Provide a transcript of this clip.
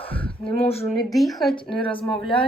Не можу ні дихати, ні розмовляти.